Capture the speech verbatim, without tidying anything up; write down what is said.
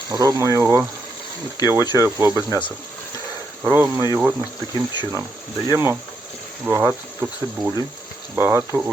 Робимо його, такий овочевий плов без м'яса. Робимо його таким чином. Даємо багато цибулі, багато.